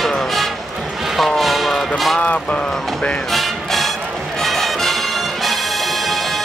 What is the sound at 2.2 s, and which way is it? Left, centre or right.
Honk, left.